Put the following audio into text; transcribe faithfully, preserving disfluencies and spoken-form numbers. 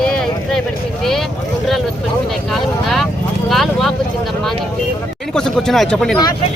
ఇప్పుడే పడిపోయింది, ఉండ్రాలు వచ్చి పడిపోయినాయి కాలు మీద, కాలు వాపు వచ్చిందమ్మా అని చెప్పి. దేనికోసం వచ్చినా చెప్పండి.